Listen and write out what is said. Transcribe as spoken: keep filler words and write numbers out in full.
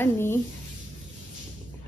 Ni.